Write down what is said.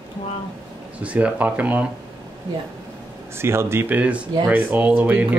Wow. So see that pocket, Mom? Yeah. See how deep it is? Yes. Right all the way in here.